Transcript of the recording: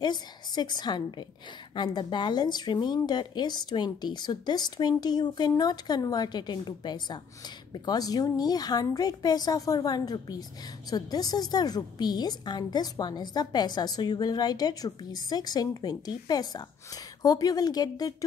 Is 600 and the balance remainder is 20. So this 20 you cannot convert it into paisa because you need 100 paisa for 1 rupees. So this is the rupees and this one is the paisa. So you will write it rupees 6 and 20 paisa. Hope you will get the two.